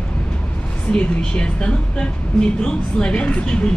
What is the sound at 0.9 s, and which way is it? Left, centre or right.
A woman's voice, left.